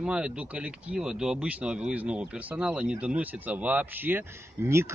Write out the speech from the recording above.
До коллектива, до обычного выездного персонала не доносится вообще никак.